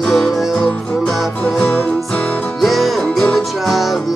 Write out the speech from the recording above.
Little help from my friends. Yeah, I'm gonna try.